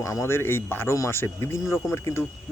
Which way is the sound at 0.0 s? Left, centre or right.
Left.